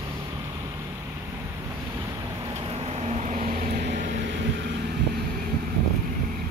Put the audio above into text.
(no speech)